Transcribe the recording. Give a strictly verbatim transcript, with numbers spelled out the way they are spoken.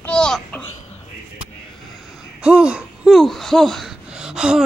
Oh, oh, oh, oh.